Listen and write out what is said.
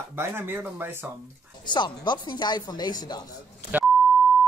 Bijna meer dan bij Sam. Sam, wat vind jij van deze dag?